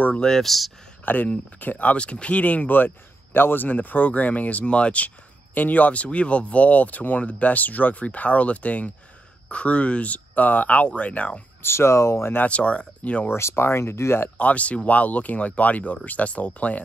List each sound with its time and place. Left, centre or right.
0.2 s speech: centre
1.0 s speech: left
11.6 s speech: left
12.4 s speech: left
13.4 s speech: left
14.4 s speech: left